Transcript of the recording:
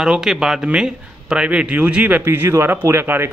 समारोह के बाद में प्राइवेट यूजी व पीजी द्वारा पूरा कार्य।